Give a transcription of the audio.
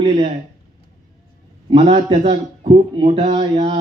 आहे. मला त्याचा खूप मोठा या.